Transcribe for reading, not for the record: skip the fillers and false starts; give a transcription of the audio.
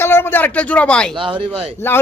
কালারের মধ্যে আরেকটা জোড়া ভাই। লাহোরি ভাই।